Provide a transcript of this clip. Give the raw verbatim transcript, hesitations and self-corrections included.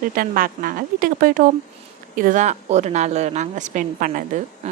Return back நாங்கள் வீட்டுக்கு போயிட்டோம். இதுதான் ஒரு நாள் நாங்கள் ஸ்பெண்ட் பண்ணது.